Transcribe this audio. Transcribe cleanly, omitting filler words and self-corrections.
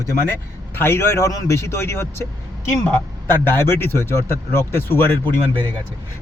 মানে thyroid hormone বেশি তৈরি হচ্ছে, কিংবা তার ডায়াবেটিস হয়েছে, অর্থাৎ রক্তে সুগারের পরিমাণ বেড়ে গেছে।